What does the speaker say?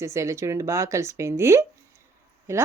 చేసేయాలి. చూడండి, బాగా కలిసిపోయింది. ఇలా.